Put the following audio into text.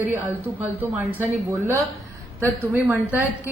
आलतू फालतू माणसांनी बोललं तर तुम्ही म्हणतायत की.